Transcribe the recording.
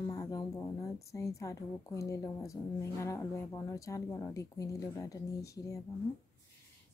မဆုံးပေါ့နော်စိမ်းစားထိုးခွင်းလေးလုံးမယ်ဆိုရင်ကတော့အလွယ်ပေါ့နော်။တခြားလူကတော့ဒီခွင်းလေးလောက်တာတနည်းရှိတယ်ပေါ့နော်။